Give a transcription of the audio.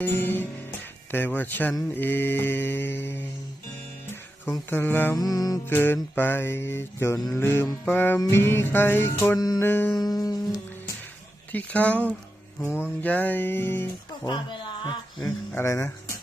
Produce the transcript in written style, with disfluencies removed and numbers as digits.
แต่ว่าฉันเอง คงถลำเกินไป จนลืมว่ามีใครคนหนึ่ง ที่เขาห่วงใย โอ้ เวลา เอ๊ะอะไรนะ